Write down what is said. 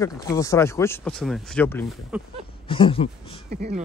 Кто-то срать хочет, пацаны? В тепленькое.